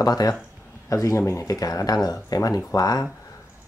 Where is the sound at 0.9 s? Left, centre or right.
Left.